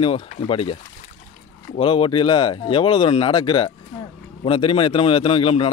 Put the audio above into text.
நீ படிக்க உழவு ஓட்டுறியில எவ்வளோ தூரம் நடக்கிற உனக்கு தெரியுமா? எத்தனை கிலோமீட்டர்?